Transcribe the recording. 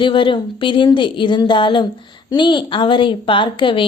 இருவரும் பிரிந்து இருந்தாலும் நீ அவரை பார்க்க.